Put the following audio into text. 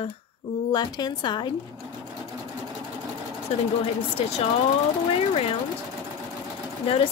left-hand side. So then go ahead and stitch all the way around. Notice